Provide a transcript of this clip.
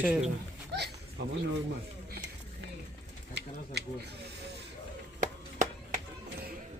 Lira. Ama normal.